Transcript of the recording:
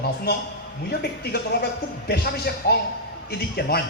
No sunong, muiyo bektigoto bhabe khub besha beshi hong, edikke noi.